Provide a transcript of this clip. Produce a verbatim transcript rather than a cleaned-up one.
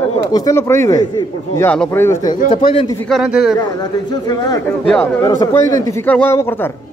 Usted lo prohíbe. Sí, sí, por favor. Ya, lo prohíbe usted. ¿Usted puede identificar antes de...? Ya, la atención se va a dar. Pero ya, pero se puede identificar, voy a cortar.